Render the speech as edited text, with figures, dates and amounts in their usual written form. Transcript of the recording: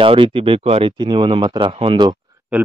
ಯಾವ ರೀತಿ ಬೇಕು ಆ ರೀತಿ ನೀವು ನಮ್ಮ ಹತ್ರ ಒಂದು.